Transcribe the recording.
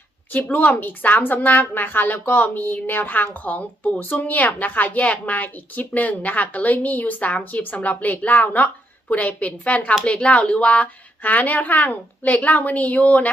คลิปร่วมอีก 3 สำนักนะคะ แล้วก็มีแนวทางของปู่ซุ่มเงียบนะคะ แยกมาอีกคลิปหนึ่งนะคะ ก็เลยมีอยู่ 3 คลิปสำหรับเลขลาวเนาะ ผู้ใดเป็นแฟนคลับเลขลาวหรือว่าหาแนวทางเลขลาวมื้อนี้อยู่นะ